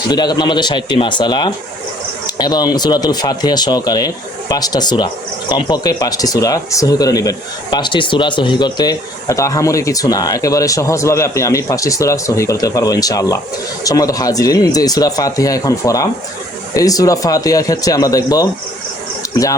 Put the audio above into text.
দুই রাকাত নামাজের 60টি মাসালা এবং সূরাতুল ফাতিহা সহকারে 5টা সূরা, কমপক্ষে 5টি সূরা সহি করে নেবেন। 5টি সূরা সহি করতে এত আহামরি কিছু না, একেবারে সহজভাবে আমি 5টি সূরা সহি করতে পারবো ইনশাআল্লাহ। সম্মানিত হাজিরিন, যে সূরা ফাতিহা এখন পড়া, এই সূরা ফাতিহার ক্ষেত্রে আমরা দেখব যে।